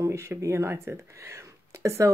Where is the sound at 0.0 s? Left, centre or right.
Right.